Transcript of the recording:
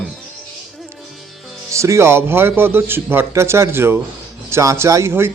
Shri Abhaypada Bhattacharya চাঁচাই।